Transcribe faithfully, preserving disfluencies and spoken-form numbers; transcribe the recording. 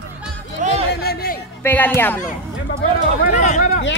Pega diablo.